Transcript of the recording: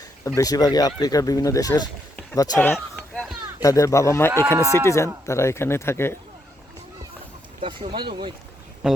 বেশিরভাগই আফ্রিকার বিভিন্ন দেশের বাচ্চারা, তাদের বাবা মা এখানে সিটিজেন, তারা এখানে থাকে। Tá filmando muito.